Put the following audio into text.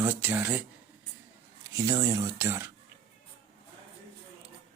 26, இதுவும் 26.